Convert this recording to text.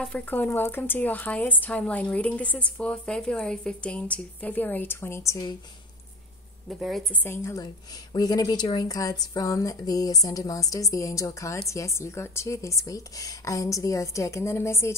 Capricorn, welcome to your highest timeline reading. This is for February 15 to February 22. The birds are saying hello. We're going to be drawing cards from the Ascended Masters, the angel cards. Yes, you got two this week, and the Earth deck, and then a message.